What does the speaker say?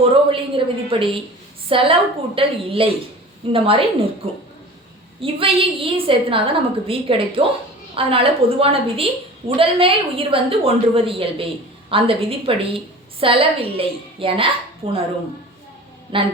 ஒரோவழிங்கிற விதிப்படி செலவு கூட்டல் இல்லை இந்த மாதிரி நிற்கும். இவ்வையும் ஈ சேர்த்துனாதான் நமக்கு வி கிடைக்கும். அதனால பொதுவான விதி உடல் மேல் உயிர் வந்து ஒன்றுவது இயல்பே. அந்த விதிப்படி செலவில்லை என புணரும். நன்றி.